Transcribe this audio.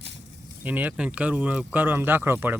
એને એકને જ કરવું કરવામાં દાખલો પડે.